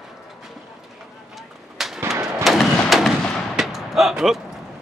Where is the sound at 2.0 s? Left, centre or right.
Right.